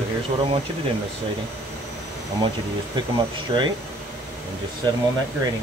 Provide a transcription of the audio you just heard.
Here's what I want you to do, Miss Sadie. I want you to just pick them up straight and just set them on that grating.